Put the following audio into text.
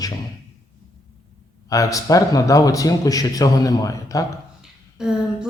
А експерт надав оцінку, що цього немає, так?